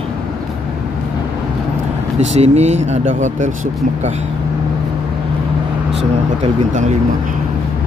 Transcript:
Di sini ada Hotel Souk Mekah. Semua hotel bintang 5.